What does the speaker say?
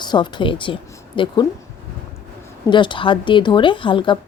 Soft হয়েছে। দেখুন, just হাত দিয়ে ধরে হালকা।